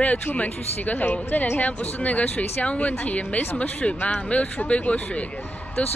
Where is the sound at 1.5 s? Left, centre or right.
Left.